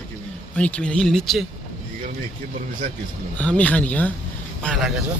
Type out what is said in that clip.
12 ming. Yil nechi? 22, 1800 kilo. Ha, mexanika, ha. Mana akajon.